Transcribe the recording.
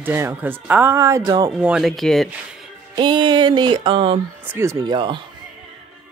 Down, because I don't want to get any, excuse me, y'all.